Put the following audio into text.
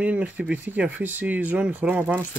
Μην χτυπηθεί και αφήσει ζώνη χρώμα πάνω στο.